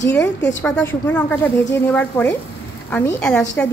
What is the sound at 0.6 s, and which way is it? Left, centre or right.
A woman's voice, centre.